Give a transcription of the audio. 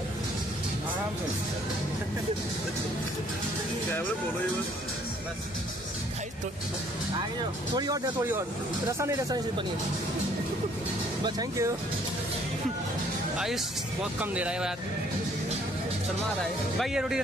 आराम से। कैमरे बोलो ही बस। भाई तो थोड़ी और दे, थोड़ी और। रसा नहीं, रसा नहीं, पनीर बस। Thank you. Ayush बहुत कम दे रहा है यार, शर्मा रहा है भाई। ये रोटी।